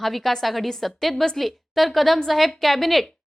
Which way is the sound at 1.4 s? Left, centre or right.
Centre.